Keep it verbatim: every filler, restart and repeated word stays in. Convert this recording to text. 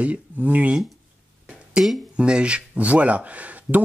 Nuit et neige. Voilà. Donc,